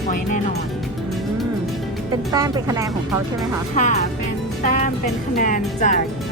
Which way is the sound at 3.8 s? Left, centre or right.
Left.